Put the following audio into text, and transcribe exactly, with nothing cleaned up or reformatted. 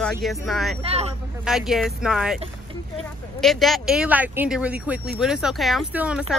I guess not. I guess not. It that it like ended really quickly, but it's okay. I'm still on the